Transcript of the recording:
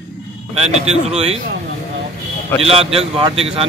मैं नितिन सिरोही, जिला अध्यक्ष भारतीय किसान।